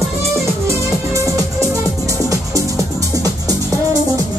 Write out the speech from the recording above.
(no speech)